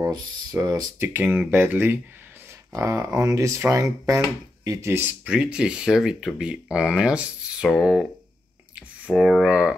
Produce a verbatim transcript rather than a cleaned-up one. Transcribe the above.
Was uh, sticking badly uh, on this frying pan. It is pretty heavy, to be honest, so for uh,